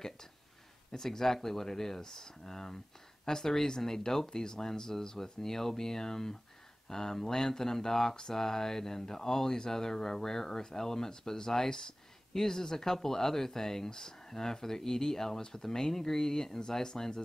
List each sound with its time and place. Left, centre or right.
0.9 s speech: centre